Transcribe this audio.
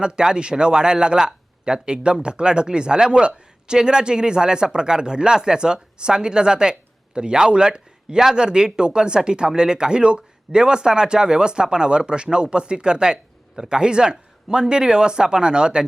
त्या दिशेनं वाढायला लागला. त्यात एकदम ढकलाढकली झाल्यामुळं चेंगराचेंगरी झाल्याचा प्रकार घडला असल्याचं सांगितलं जात आहे. तर या उलट या गर्दीत टोकनसाठी थांबलेले काही लोक देवस्थानाच्या व्यवस्थापनावर प्रश्न उपस्थित करतायत, तर काही जण मंदिर व्यवस्थापनानं त्यांच्या